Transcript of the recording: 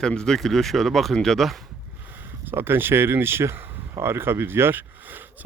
Temiz dökülüyor. Şöyle bakınca da zaten şehrin içi harika bir yer.